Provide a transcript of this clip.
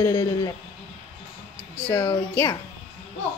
So, yeah.